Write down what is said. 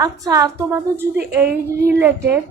আচ্ছা, আর তোমাদের যদি এই রিলেটেড